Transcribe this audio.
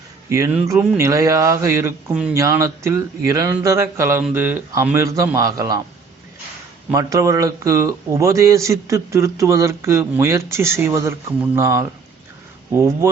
என்றும் நிலையாக இருக்கும் ஞானத்தில் இரண்டர கலந்து அமிர்தமாகலாம். மற்றவர்களுக்கு உபதேசித்து திருத்துவதற்கு முயற்சி செய்வதற்கு முன்னால் ஒவ்வொரு